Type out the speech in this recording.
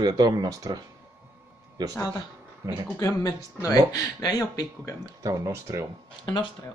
Ja Tom Nostra. Jostakin. Täältä pikkukömmelistä. No ei, no ei ole pikkukömmeli. Tämä on Nostreum. Nostreum.